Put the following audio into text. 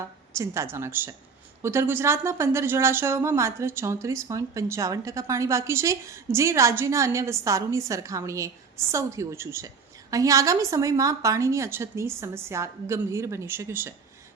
ચિંતાજનક છે. ઉત્તર ગુજરાતના 15 જળાશયોમાં માત્ર 34.55% પાણી બાકી છે, જે રાજ્યના અન્ય વિસ્તારોની સરખામણીએ સૌથી ઓછું છે. અહીં આગામી સમયમાં પાણીની અછતની સમસ્યા ગંભીર બની શકે છે.